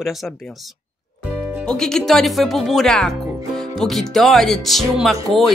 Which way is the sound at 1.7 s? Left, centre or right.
Centre.